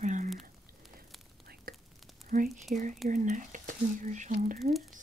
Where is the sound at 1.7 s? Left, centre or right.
Right.